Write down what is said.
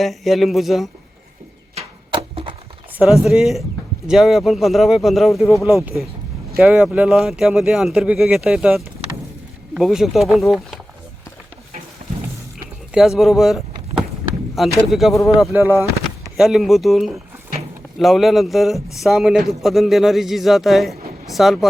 या लिंबूचं. सरासरी ज्यावेळी आपण 15 बाय 15वरती रोप लावतो आहे, त्यावेळी आपल्याला त्यामध्ये आंतरपिकं घेता येतात. बघू शकतो आपण रोप. त्याचबरोबर आंतरपिकाबरोबर आपल्याला या लिंबूतून लावल्यानंतर 6 महिन्यात उत्पादन देणारी जी जात आहे साल.